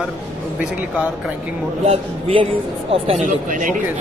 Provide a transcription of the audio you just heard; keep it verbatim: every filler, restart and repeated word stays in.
Basically car cranking motor. Yeah, we have used off kinetic. Okay.